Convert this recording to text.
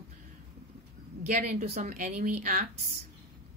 Get into some enemy acts.